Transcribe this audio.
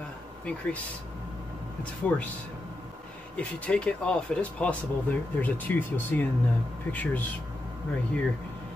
increase its force. If you take it off, it is possible there's a tooth you'll see in the pictures right here.